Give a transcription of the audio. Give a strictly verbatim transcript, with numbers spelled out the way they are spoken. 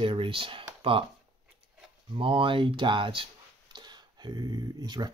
Series, but my dad, who is